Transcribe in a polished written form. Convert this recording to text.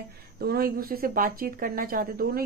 दोनों एक दूसरे से बातचीत करना चाहते हैं, दोनों।